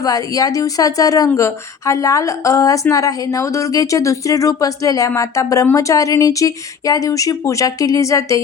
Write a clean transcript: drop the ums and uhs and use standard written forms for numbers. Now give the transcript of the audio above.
या दिवसाचा रंग हा लाल असणार आहे. नवदुर्गेचे दुसरे रूप असलेल्या माता ब्रह्मचारिणीची या दिवशी पूजा केली जाते.